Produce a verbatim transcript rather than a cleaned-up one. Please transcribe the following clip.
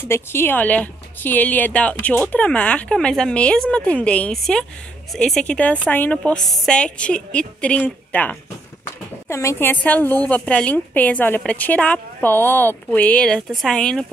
Esse daqui, olha, que ele é da, de outra marca, mas a mesma tendência. Esse aqui tá saindo por sete e trinta. Também tem essa luva pra limpeza, olha, pra tirar pó, poeira, tá saindo por